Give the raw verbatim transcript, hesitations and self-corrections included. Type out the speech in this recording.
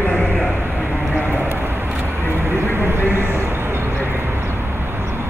La vida, irmão Gandalf. Te recompensa por seu empenho.